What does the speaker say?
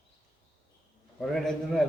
ಹೊರಗಡೆಯಿಂದಲೂ.